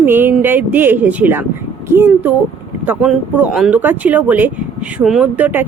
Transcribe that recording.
Marine drive দিয়ে এসেছিলাম, কিন্তু তখন পুরো অন্ধকার ছিল বলে সমুদ্রটা।